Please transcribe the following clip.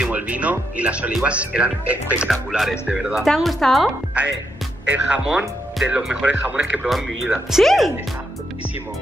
El vino y las olivas eran espectaculares, de verdad. ¿Te han gustado? El jamón, de los mejores jamones que he probado en mi vida. ¿Sí? Está buenísimo.